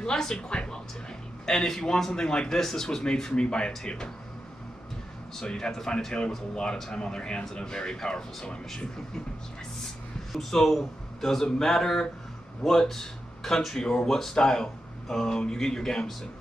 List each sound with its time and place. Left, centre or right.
0.0 s speech: centre
1.4 s speech: centre
5.4 s speech: centre
10.3 s speech: centre
13.7 s speech: centre